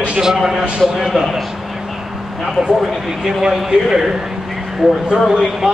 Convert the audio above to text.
Of our national anthem. Now performing at the Candlelight Theater for Thoroughly.